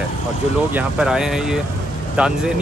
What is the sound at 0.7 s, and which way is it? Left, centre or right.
Speech, centre.